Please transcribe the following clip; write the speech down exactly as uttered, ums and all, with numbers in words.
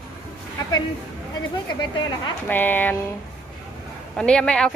เอาเป็นธัญพืชกับใบเตยเหรอคะ แมน วันนี้ไม่เอา